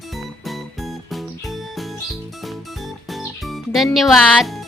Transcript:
धन्यवाद.